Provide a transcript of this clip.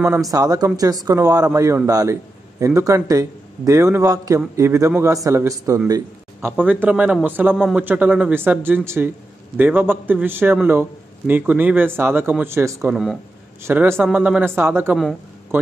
మనం సాధకం చేసుకుని వారమై ఉండాలి. ఎందుకంటే దేవుని వాక్యం ఈ విధముగా సెలవిస్తుంది: అపవిత్రమైన ముసలమ్మ ముచ్చటలను విసర్జించి దేవభక్తి విషయంలో నీకు నీవే సాధకము చేసుకొనుము. శరీర సంబంధమైన సాధకము.